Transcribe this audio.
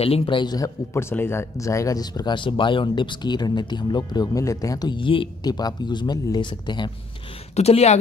Selling price जो है ऊपर चले जाएगा। जिस प्रकार से bye on dips की रणनीति हम लोग प्रयोग में लेते हैं, तो ये टिप आप यूज़ में ले सकते हैं। तो चलिए आगे।